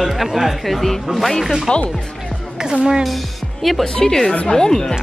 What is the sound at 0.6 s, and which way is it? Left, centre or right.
Speech, centre.